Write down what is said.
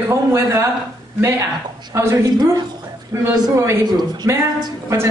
Home with a me'ah. How's your Hebrew? We will improve our Hebrew. Me'ah, what's